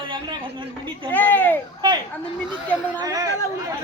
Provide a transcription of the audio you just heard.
எங்கடா கஷ்டம்? ஏய், அந்த 350 நான் கொடுத்தாதான் உனக்கு.